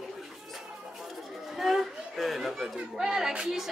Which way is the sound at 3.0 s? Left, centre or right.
Centre.